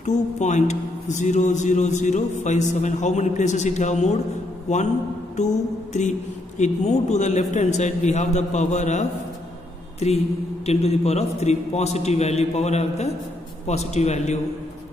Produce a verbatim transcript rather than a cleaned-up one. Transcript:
two point zero zero zero five seven. How many places it have moved? one, two, three. It moved to the left hand side. We have the power of three, ten to the power of three, positive value, power of the positive value.